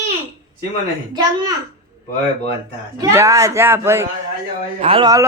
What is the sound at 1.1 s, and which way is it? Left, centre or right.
Speech, centre.